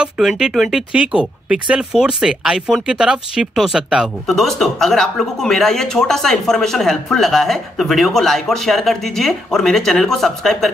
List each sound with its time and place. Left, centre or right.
0.2 s speech: centre
0.9 s speech: right
3.5 s speech: centre